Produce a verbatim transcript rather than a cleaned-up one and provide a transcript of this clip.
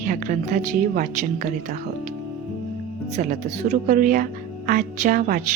ह्या ग्रंथाचे वाचन करीत आहोत. चला तर सुरू करूया आजच्या वाचन.